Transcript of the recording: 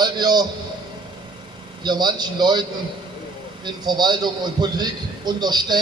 Weil wir hier manchen Leuten in Verwaltung und Politik unterstellen,